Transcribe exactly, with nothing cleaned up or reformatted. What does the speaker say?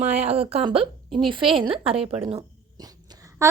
അകക്കാമ്പ് നിഫെ എന്ന് അറിയപ്പെടുന്നു.